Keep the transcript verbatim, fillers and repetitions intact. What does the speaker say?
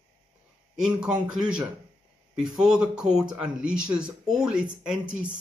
In conclusion, before the court unleashes all its anti